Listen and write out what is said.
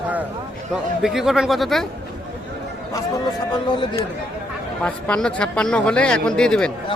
তো বিক্রি করবেন কততে? 55-56 হলে দিয়ে দেবো। 55-56 হলে এখন দিয়ে দিবেন।